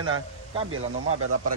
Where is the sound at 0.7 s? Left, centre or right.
Right.